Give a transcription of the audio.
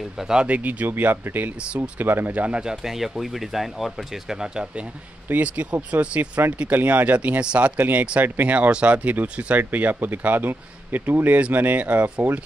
बता देगी जो भी आप डिटेल इस सूट्स के बारे में जानना चाहते हैं या कोई भी डिज़ाइन और परचेज़ करना चाहते हैं। तो ये इसकी खूबसूरत सी फ्रंट की कलियां आ जाती हैं, 7 कलियां एक साइड पे हैं और साथ ही दूसरी साइड पे ये आपको दिखा दूं, ये 2 लेयर्स मैंने फोल्ड।